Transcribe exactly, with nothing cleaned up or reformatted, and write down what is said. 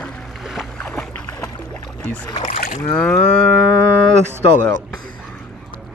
He's uh, stalled out.